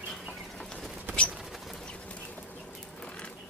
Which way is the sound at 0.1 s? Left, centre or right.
Centre.